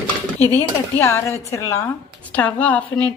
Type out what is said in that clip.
இதையும் தட்டி ஆற வச்சிடலாம். ஸ்டவ்வை ஆஃப் பண்ணிட்டு.